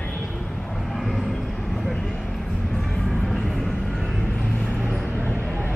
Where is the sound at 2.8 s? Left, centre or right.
Centre.